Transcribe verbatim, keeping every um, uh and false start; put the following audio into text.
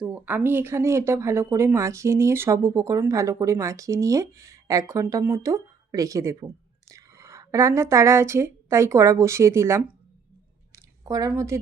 তো আমি এখানে এটা ভালো করে মাখিয়ে নিয়ে, সব উপকরণ ভালো করে মাখিয়ে নিয়ে এক ঘন্টা মতো রেখে দেব। রান্না তাড়া আছে, তাই কড়া বসিয়ে দিলাম। কড়ার মধ্যে।